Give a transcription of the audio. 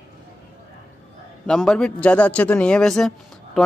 Number भी ज़्यादा अच्छे तो नहीं है वैसे।